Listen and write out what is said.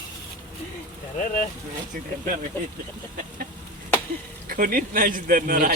खरं रे. नाही सुधारणार. कोणीच नाही सुधारणार.